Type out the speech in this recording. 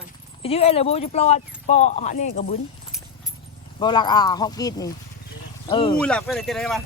ไปยื้อไอ้ระโบจะปลอดปอหะนี่กับบุญ บ่ลักอ่ะฮอกกิดนี่ เออ อู้หลักไปไหนจะได้ปะ